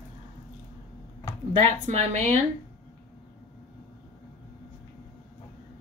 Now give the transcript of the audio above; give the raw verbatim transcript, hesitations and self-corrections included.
That's My Man.